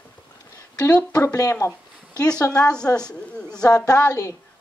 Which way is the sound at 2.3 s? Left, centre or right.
Centre.